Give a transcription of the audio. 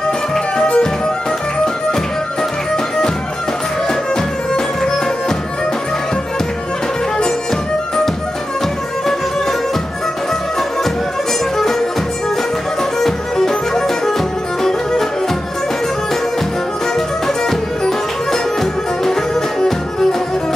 (no speech)